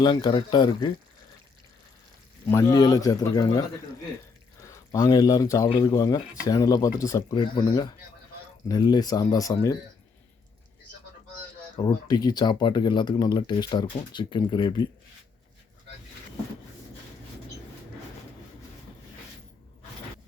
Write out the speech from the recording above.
எல்லாம் கரெக்டாக இருக்குது. மல்லி இலை சேர்த்துருக்காங்க. வாங்க எல்லோரும் சாப்பிட்றதுக்கு வாங்க. சேனலை பார்த்துட்டு சப்ஸ்கிரைப் பண்ணுங்கள். நெல்லை சாந்தா சமையல். ரொட்டிக்கு சாப்பாட்டுக்கு எல்லாத்துக்கும் நல்லா டேஸ்ட்டாக இருக்கும். Chicken gravy.